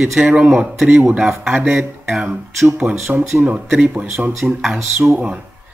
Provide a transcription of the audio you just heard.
Ethereum mod 3 would have added 2 point something or 3 point something and so on.